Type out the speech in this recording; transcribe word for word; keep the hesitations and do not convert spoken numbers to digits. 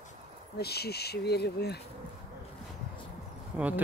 На щевелевые. Вот.